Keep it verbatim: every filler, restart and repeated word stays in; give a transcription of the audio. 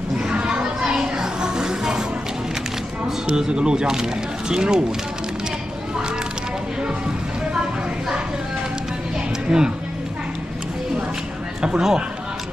嗯，吃这个肉夹馍，筋肉的。嗯，还不错。